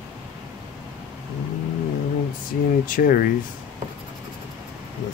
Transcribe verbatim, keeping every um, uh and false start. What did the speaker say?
I don't see any cherries.